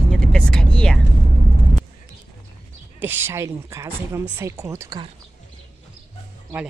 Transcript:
Linha de pescaria. Deixar ele em casa e vamos sair com outro carro. Olha.